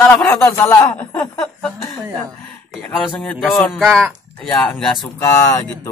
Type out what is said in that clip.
Salah penonton, salah. Apa ya? Ya kalau Sengitun nggak suka. Ya nggak suka gitu.